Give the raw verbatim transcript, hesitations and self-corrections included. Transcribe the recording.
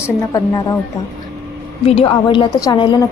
प्रसन्न करणारा होता. व्हिडिओ आवडला तर चॅनलला.